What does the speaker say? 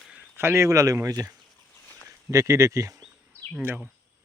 খালি এগুলা লইম। এই যে দেখি দেখি দেখো।